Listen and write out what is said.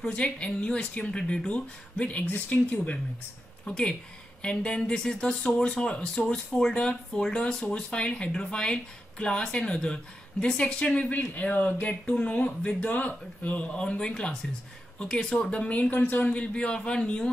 Project and new STM32 with existing CubeMX. Okay, and then this is the source folder, source file, header file, class and other. This section we will get to know with the ongoing classes. Okay, so the main concern will be of our new